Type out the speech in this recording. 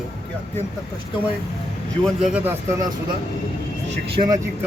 की अत्यंत कष्टमय जीवन जगत असताना सुद्धा शिक्षणाची.